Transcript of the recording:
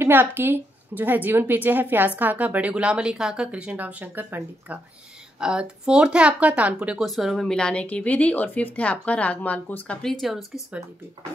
में आपकी जो है जीवन परिचय है फयाज खां का, बड़े गुलाम अली खां का, कृष्ण राव शंकर पंडित का। फोर्थ है आपका तानपुरे को स्वरों में मिलाने की विधि और फिफ्थ है आपका रागमाल को उसका परिचय और उसकी स्वरलिपि।